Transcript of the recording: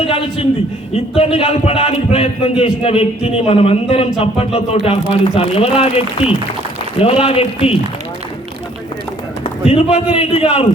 కలిసింది. ఇద్దరిని కలపడానికి ప్రయత్నం చేసిన వ్యక్తిని మనం అందరం చప్పట్లతోటి ఆహ్వానించాలి. ఎవరా వ్యక్తి? ఎవరా వ్యక్తి? తిరుపతి రెడ్డి గారు.